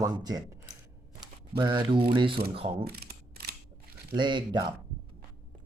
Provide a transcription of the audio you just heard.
วัง 7 มาดูในส่วนของ เลขดับ